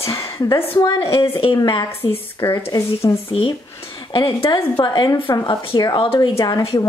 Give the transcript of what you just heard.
This one is a maxi skirt, as you can see, and it does button from up here all the way down if you